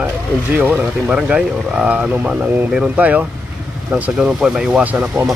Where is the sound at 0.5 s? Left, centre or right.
Right.